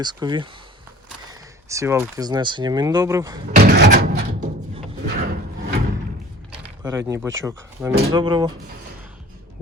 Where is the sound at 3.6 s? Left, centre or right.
Right.